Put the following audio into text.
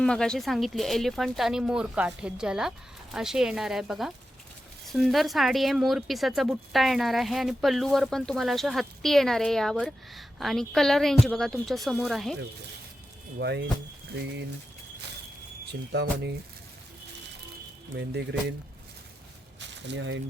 मगाशी सांगितली, एलिफंट आणि मोर काठ आहेत ज्याला, असे येणार आहे बघा. सुंदर साडी आहे. मोर पिसाचा बुट्टा येणार आहे आणि पल्लूवर पण तुम्हाला असे हत्ती येणार आहे यावर. आणि कलर रेंज बघा, तुमच्या समोर आहे. हे बघा. Wine green, Chintamani, mehndi green आणि हा.